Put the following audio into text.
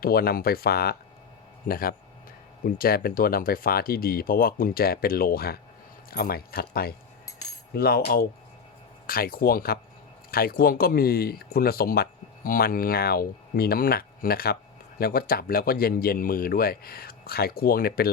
ตัวนำไฟฟ้า นะครับ กุญแจเป็นตัวนำไฟฟ้าที่ดี เพราะว่ากุญแจเป็นโลหะ เอาใหม่ถัดไป เราเอา ไขควงครับ ไขควงก็มีคุณสมบัติมันเงา มีน้ำหนักนะครับ แล้วก็จับแล้วก็เย็นเย็นมือด้วย ไขควงเนี่ยเป็น